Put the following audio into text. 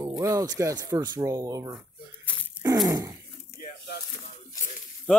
Well, it's got its first rollover. Yeah, that's what I was saying.